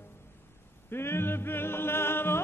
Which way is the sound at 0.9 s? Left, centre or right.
Left.